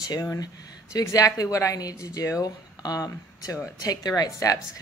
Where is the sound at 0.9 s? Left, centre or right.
Left.